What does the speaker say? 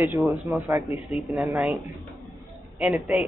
Individual is most likely sleeping at night. And if they